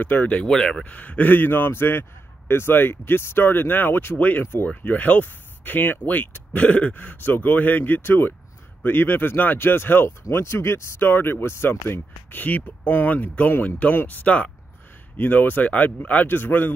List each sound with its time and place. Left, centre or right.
0.0 s speech: left
0.5 s speech: centre
0.8 s a man's voice: left
15.1 s speech: left